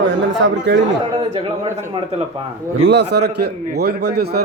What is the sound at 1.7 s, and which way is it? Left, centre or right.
Speech, centre.